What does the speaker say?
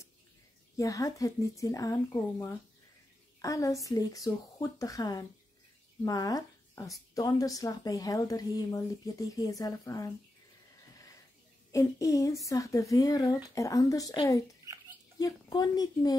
Je had het niet zien aankomen. Alles leek zo goed te gaan. Maar als donderslag bij helder hemel liep je tegen jezelf aan. Ineens zag de wereld er anders uit. Je kon niet meer.